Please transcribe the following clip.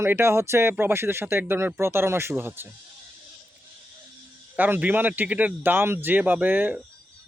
এটা হচ্ছে প্রবাসীদের সাথে এক ধরনের প্রতারণা শুরু হচ্ছে। কারণ বিমানের টিকিটের দাম যেভাবে